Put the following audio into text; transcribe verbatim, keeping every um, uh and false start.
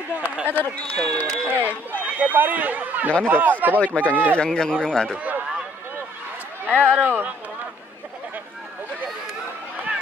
Eh, taruh. Eh. Jangan itu, kebalik megang yang yang yang, yang itu. Ayo, aduh.